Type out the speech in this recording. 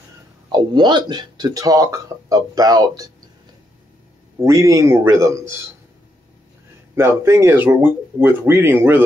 I want to talk about reading rhythms. Now, the thing is, with reading rhythms,